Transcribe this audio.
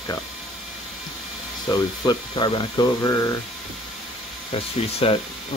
Up. So we flip the car back over, press reset.